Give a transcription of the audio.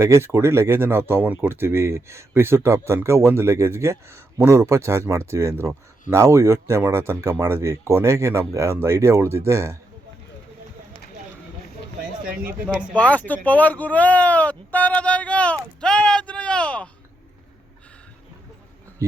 Luggage ಕೊಡಿ, luggage ನಾವು ತೊಗೊಂಬಂದು ಕೊಡ್ತೀವಿ. ಪಿಸು ಟಾಪ್ ತನಕ ಒಂದು ಲಗೇಜ್ಗೆ 300 ರೂಪಾಯಿ ಚಾರ್ಜ್ ಮಾಡ್ತೀವಿ ಅಂದರು. ನಾವು ಯೋಚನೆ ಮಾಡೋ ತನಕ ಮಾಡಿದ್ವಿ. ಕೊನೆಗೆ ನಮ್ಗೆ ಒಂದು ಐಡಿಯಾ ಉಳಿದಿದ್ದೆ. ನಮ್ಮ ಬಾಸ್ತು ಪವರ್ ಗುರು. ಜಯ ಆಂಜನೇಯ.